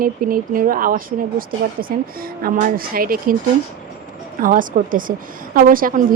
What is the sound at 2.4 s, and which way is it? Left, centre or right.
Speech, right.